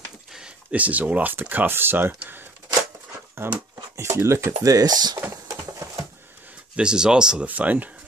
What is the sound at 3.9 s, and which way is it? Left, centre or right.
Speech, right.